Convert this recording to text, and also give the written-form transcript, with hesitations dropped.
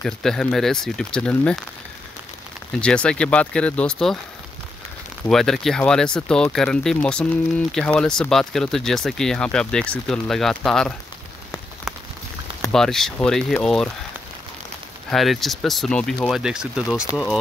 करते हैं मेरे इस यूट्यूब चैनल में। जैसा कि बात करें दोस्तों वेदर के हवाले से, तो करंटली मौसम के हवाले से बात करें तो जैसा कि यहाँ पे आप देख सकते हो लगातार बारिश हो रही है और हाई रीचेस पे स्नो भी हुआ है, देख सकते हो दोस्तों।